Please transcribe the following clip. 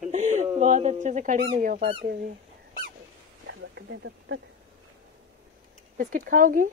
बहुत अच्छे से खड़ी नहीं हो पाती अभी। रख दे तब तक। बिस्किट खाओगी?